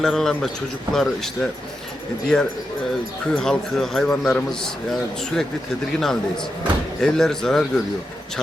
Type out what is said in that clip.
Aralarında çocuklar işte diğer köy halkı, hayvanlarımız yani sürekli tedirgin haldeyiz. Evler zarar görüyor.